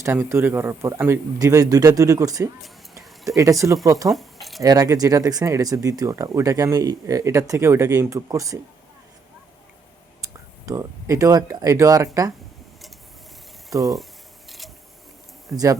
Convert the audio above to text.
আমি তৈরি করার পর আমি ডিভাইস দুইটা তৈরি করছি। তো এটা ছিল প্রথম, এর আগে যেটা দেখছেন এটা হচ্ছে দ্বিতীয়টা। ওইটাকে আমি এটার থেকে ওইটাকে ইমপ্রুভ করছি। তো এটাও একটা, এটাও আর একটা। তো যে।